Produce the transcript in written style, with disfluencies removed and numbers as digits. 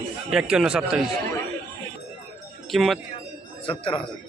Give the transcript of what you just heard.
9127. किंमत? 70,000.